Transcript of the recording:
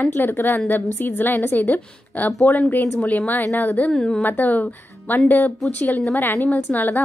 இருக்கிற அந்த சீட்ஸ்லாம் என்ன செய்யுது? போலன் கிரெயின்ஸ் மூலியமாக என்ன ஆகுது? மற்ற வண்டு, பூச்சிகள், இந்த மாதிரி அனிமல்ஸ்னால தான்.